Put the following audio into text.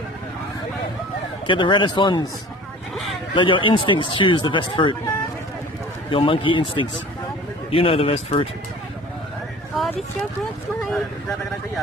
Get the reddest ones. Let your instincts choose the best fruit. Your monkey instincts. You know the best fruit. Oh, this your fruits, mine.